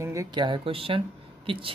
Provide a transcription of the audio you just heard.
क्या है क्वेश्चन कि।